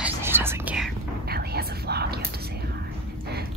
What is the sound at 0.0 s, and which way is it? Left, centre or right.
Whispering, centre.